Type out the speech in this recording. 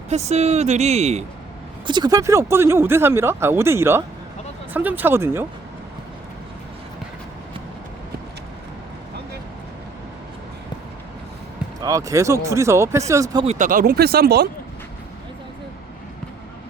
패스들이 굳이 급할 필요 없거든요. 5대3이라? 아, 5대2라? 3점 차거든요. 아, 계속 둘이서 패스 연습하고 있다가 롱패스 한번.